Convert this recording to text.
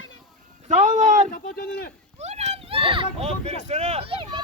Sağ var. Kapat önünü. Aferin sana.